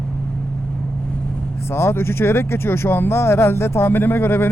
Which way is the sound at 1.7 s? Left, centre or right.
Left.